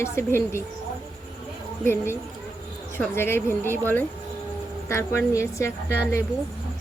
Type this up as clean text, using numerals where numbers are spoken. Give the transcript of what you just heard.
এসছে ভেন্ডি, ভেন্ডি সব জায়গায় ভেন্ডি বলে। তারপর নিয়ে এসছে একটা লেবু।